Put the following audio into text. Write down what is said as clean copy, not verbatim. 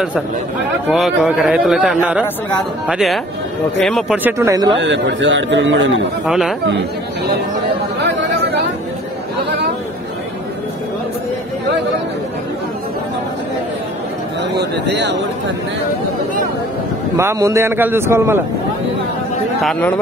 Sir. Okay okay, రైతులు అయితే అన్నారు అదే. ఓకే, ఏమో పొడి చెట్టు ఉన్నాయి ఇందులో? అవునా? మా ముందు వెనకాల చూసుకోవాలి మళ్ళీ.